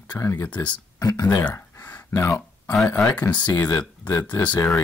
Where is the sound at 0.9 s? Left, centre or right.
Left.